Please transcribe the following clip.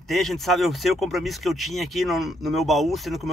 A gente sabe, eu sei o compromisso que eu tinha aqui no meu baú, sendo que o meu